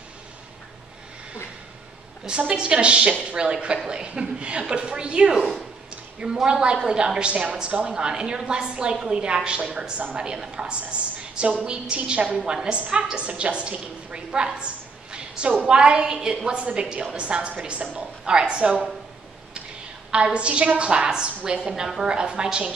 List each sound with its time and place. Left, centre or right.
2.2 s a woman's voice: right
20.1 s a woman's voice: right